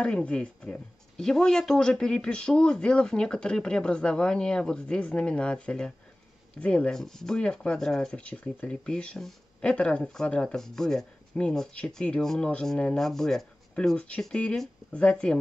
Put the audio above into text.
Вторым действием. Его я тоже перепишу, сделав некоторые преобразования вот здесь знаменателя. Делаем b в квадрате в числителе пишем. Это разность квадратов b минус 4 умноженное на b плюс 4. Затем